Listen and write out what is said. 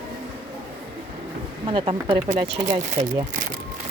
У мене там перепелячі яйця є.